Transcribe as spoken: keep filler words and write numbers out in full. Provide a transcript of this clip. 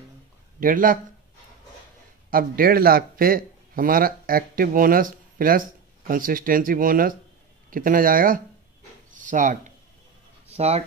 डेढ़ लाख। अब डेढ़ लाख पे हमारा active bonus plus consistency bonus कितना जाएगा, साठ, साठ।